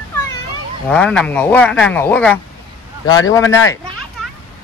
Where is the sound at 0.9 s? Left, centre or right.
Centre.